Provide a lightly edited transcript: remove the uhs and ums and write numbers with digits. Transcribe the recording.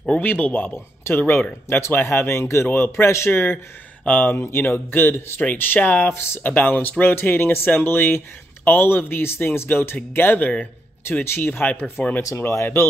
or weeble wobble to the rotor. That's why having good oil pressure, you know, good straight shafts, a balanced rotating assembly, all of these things go together to achieve high performance and reliability.